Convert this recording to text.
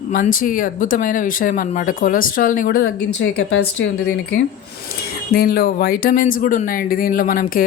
మంచి అద్భుతమైన విషయం అన్నమాట. కొలెస్ట్రాల్ని కూడా తగ్గించే కెపాసిటీ ఉంది దీనికి. దీనిలో వైటమిన్స్ కూడా ఉన్నాయండి. దీనిలో మనం.